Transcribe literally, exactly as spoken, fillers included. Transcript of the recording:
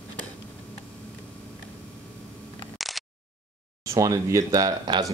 Just wanted to get that as an